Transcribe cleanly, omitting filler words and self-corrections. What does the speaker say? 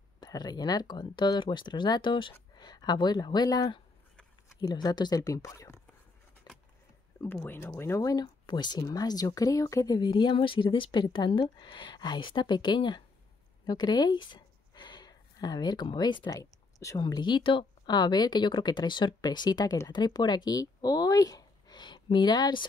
Para rellenar con todos vuestros datos, abuelo, abuela y los datos del pimpollo. Bueno, bueno, bueno, pues sin más yo creo que deberíamos ir despertando a esta pequeña, ¿no creéis? A ver, como veis, trae su ombliguito. A ver, que yo creo que trae sorpresita, que la trae por aquí. ¡Uy! Mirad.